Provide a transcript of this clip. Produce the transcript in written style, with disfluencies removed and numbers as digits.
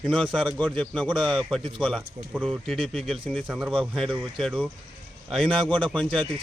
వినోద్ సార్కి కూడా చెప్పినా కూడా పట్టించుకోవాలా. ఇప్పుడు టీడీపీ గెలిచింది, చంద్రబాబు నాయుడు వచ్చాడు, అయినా కూడా పంచాయతీకి.